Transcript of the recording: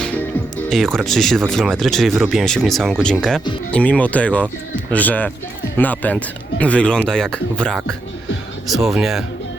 I akurat 32 km, czyli wyrobiłem się w niecałą godzinkę. I mimo tego, że napęd wygląda jak wrak, słownie.